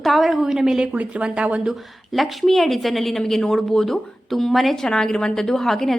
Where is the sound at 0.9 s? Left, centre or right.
Right.